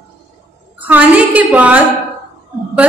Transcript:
खाने के बाद।